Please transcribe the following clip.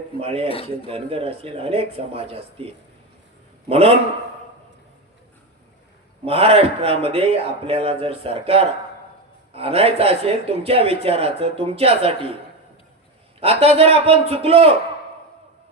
माळे असेल, धनगर असेल, अनेक समाज असतील. म्हणून महाराष्ट्रामध्ये आपल्याला जर सरकार आणायचं असेल तुमच्या विचाराचं, तुमच्यासाठी, आता जर आपण चुकलो.